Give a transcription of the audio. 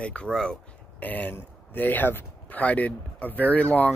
They grow, and they have prided a very long